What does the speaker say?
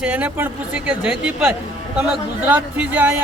એને પણ પૂછી કે જયદીપભાઈ, તમે ગુજરાતથી જે અહીંયા